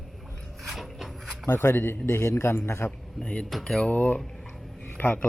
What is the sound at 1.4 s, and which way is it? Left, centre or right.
A man's voice, left.